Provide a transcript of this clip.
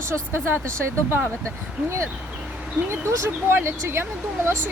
Що сказати ще й додати. Мені дуже боляче, я не думала, що